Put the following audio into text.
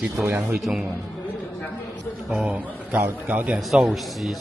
多人会中文。哦，搞点寿司。